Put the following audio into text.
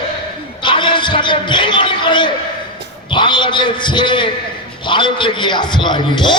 তাদের সাথে বেইমানি করে বাংলাদেশ ছেড়ে ভারতে গিয়ে আশ্রয় নিয়েছে।